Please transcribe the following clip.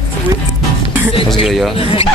What's good, y'all?